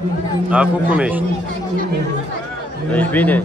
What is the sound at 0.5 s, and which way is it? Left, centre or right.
Speech, centre.